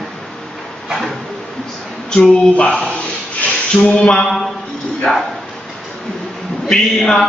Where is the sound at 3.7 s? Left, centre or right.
Centre.